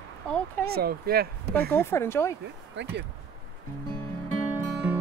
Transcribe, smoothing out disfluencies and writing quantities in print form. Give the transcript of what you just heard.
Okay. So, yeah. Well, go for it. Enjoy. Yeah, thank you.